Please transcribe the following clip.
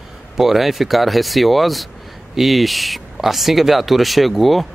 Porém, ficaram receosos e assim que a viatura chegou,